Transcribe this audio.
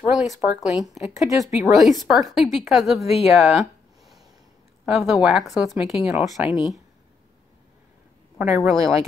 Really sparkly. It could just be really sparkly because of the wax, so it's making it all shiny. But I really like